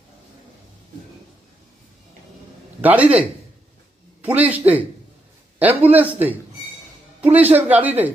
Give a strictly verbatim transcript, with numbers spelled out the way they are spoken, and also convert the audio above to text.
গাড়ি নেই, পুলিশ নেই, অ্যাম্বুলেন্স নেই, পুলিশের গাড়ি নেই।